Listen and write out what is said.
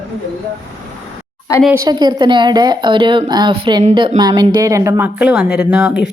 അതിനുശേഷം കീർത്തനയുടെ ഒരു ഫ്രണ്ട് മാമിന്റെ രണ്ട് മക്കൾ വന്നിരുന്നു.